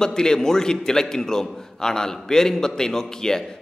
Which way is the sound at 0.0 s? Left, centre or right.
Centre.